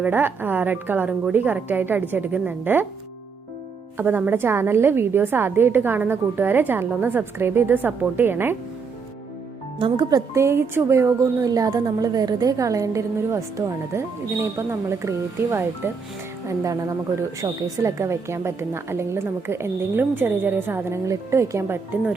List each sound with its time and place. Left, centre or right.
0.1 s a woman's voice: right
3.9 s a woman's voice: right
10.3 s a woman's voice: right
16.5 s a woman's voice: right
20.0 s a woman's voice: right
20.9 s a woman's voice: right